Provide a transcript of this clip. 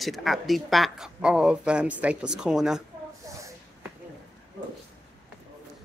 At the back of Staples Corner.